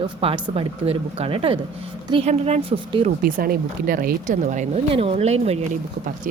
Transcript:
Of parts പഠിക്കുന്ന ഒരു ബുക്കാണ് കേട്ടോ ഇത്. 350 റുപ്പീസാണ് ഈ ബുക്കിന്റെ റേറ്റ് എന്ന് പറയുന്നത്. ഞാൻ ഓൺലൈൻ വഴിയാണ് ഈ ബുക്ക് പർച്ചേസ്.